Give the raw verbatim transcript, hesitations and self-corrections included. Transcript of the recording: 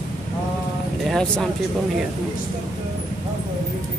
They have some people here.